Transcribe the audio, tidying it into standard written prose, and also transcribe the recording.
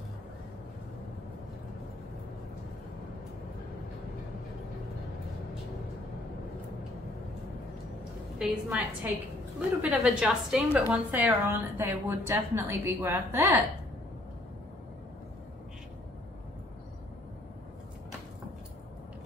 These might take a little bit of adjusting, but once they are on, they will definitely be worth it.